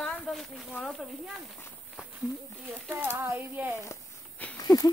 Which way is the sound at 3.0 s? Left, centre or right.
Right.